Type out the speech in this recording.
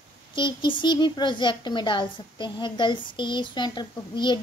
के किसी भी प्रोजेक्ट में डाल सकते हैं। गर्ल्स के ये स्वेटर, ये।